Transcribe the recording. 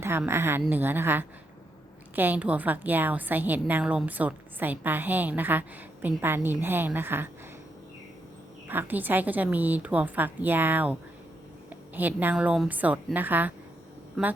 ทำอาหารเหนือนะคะ แกงถั่วฝักยาวใส่เห็ดนางรมสด ใส่ปลาแห้งนะคะ เป็นปลานิลแห้งนะคะ ผักที่ใช้ก็จะมีถั่วฝักยาว เห็ดนางรมสดนะคะ มะ